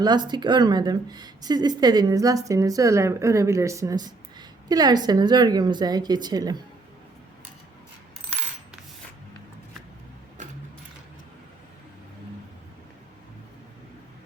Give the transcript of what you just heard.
Lastik örmedim. Siz istediğiniz lastiğinizi örebilirsiniz. Dilerseniz örgümüze geçelim.